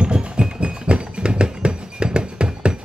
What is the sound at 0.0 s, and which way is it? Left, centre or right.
Music, right.